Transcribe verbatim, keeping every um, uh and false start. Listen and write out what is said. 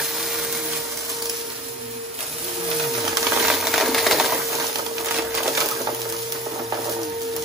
(no speech)